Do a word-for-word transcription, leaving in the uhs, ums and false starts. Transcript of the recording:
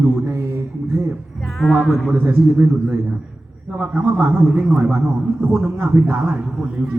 อยู่ในกรุงเทพเพราะว่าเบิร์ดบริษัทชีวิตไม่หลุดเลยนะครับแต่ว่ากลับมาบ้านเขาเห็นเด็กหน่อยบ้านเขามีแต่คนงามๆเป็นดาราทุกคนเลยจริง